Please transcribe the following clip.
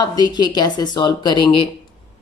आप देखिए कैसे सॉल्व करेंगे।